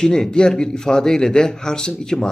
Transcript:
Diğer bir ifadeyle de harsın iki